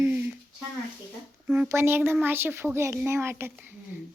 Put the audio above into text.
छान वाटते का? पण एकदम अशी फुगेल नाही वाटत.